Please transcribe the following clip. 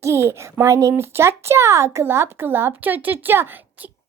My name is Cha Cha. Clap clap cha cha cha.